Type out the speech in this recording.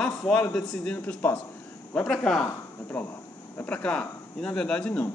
Lá fora decidindo para o espaço. Vai para cá, vai para lá, vai para cá. E na verdade não.